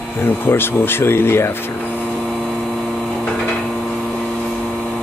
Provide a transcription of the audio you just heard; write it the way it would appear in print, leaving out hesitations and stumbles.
And of course, we'll show you the after.